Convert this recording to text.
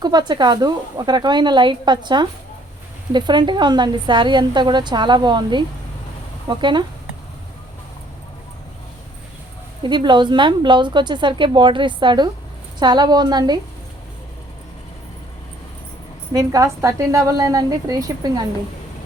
పచ్చ కాదు, ఒక రకమైన లైట్ పచ్చ, డిఫరెంట్గా ఉందండి. శారీ అంతా కూడా చాలా బాగుంది. ఓకేనా? ఇది బ్లౌజ్ మ్యామ్. బ్లౌజ్కి వచ్చేసరికి బార్డర్ ఇస్తాడు. చాలా బాగుందండి. దీని కాస్ట్ 1399 అండి, ఫ్రీ షిప్పింగ్ అండి.